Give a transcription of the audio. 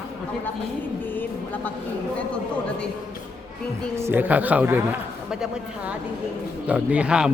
ประเทศจีน จีนเวลาปักกิ่งเส้นศูนย์สูตรอะสิจริงๆ เสียค่าเข้าด้วยนะ มันจะมืดช้าจริง ตอนนี้5